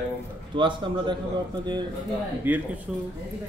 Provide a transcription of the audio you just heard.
তো আজকে আমরা দেখাবো আপনাদের বিয়ের কিছু।